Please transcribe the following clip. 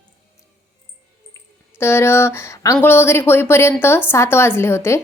तर आंघोळ वगैरे होईपर्यंत 7 वाजले होते.